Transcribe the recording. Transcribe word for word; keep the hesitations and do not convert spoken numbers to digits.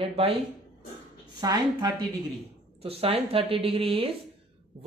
By sine thirty degree. तो sine thirty degree is.